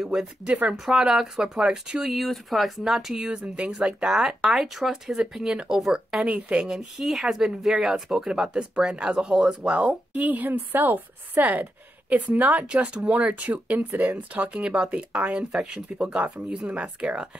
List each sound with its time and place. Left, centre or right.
0.0 s speech: centre
6.2 s speech: centre
9.6 s speech: centre